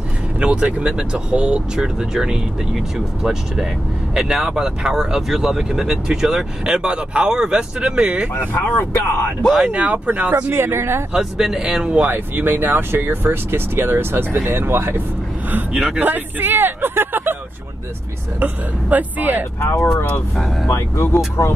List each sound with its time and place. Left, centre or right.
0.4 s speech: right
8.4 s speech: left
9.7 s speech: right
10.5 s speech: right
11.1 s speech: centre
12.0 s speech: right
15.7 s speech: centre
16.0 s speech: right
18.4 s speech: right
19.6 s speech: left